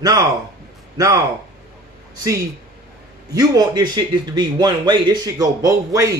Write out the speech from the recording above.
No. No. See, you want this shit just to be one way. This shit go both ways.